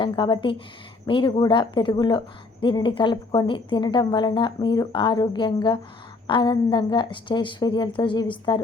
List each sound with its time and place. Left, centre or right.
0.0 s a woman's voice: centre